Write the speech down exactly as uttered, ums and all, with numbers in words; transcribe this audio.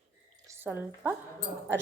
ಸ್ವಲ್ಪ.